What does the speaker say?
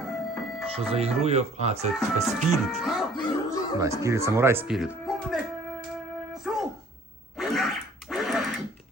Що за ігру я. А, це типа Spirit. Да, Spirit, Самурай Spirit.